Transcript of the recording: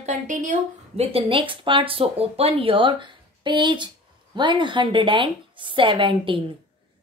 Continue with the next part. So open your page 117.